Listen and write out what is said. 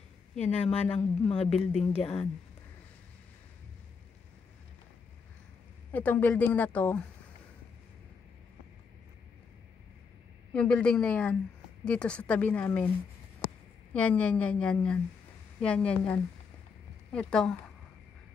Yan naman ang mga building dyan. Itong building na to, yung building na yan, dito sa tabi namin. Yan, yan, yan, yan, yan. Yan, yan, yan. Ito.